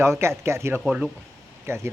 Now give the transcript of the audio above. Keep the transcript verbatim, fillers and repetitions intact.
ยวแกะแกะทีละคนลูก แกะที